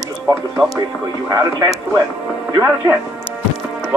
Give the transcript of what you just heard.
You just fucked yourself, basically. You had a chance to win. You had a chance.